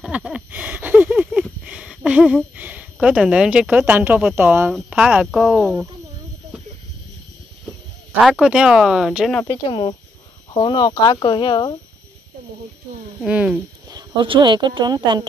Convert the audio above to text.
Có tuần đến chứ có tan cho bộ tỏ phá à cô. Cá cô theo trên nó biết cho mù. Hồ nó cá cô theo. Ừ. Hồ chú ấy có trốn tan.